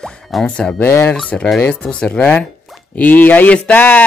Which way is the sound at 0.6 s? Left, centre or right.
Centre.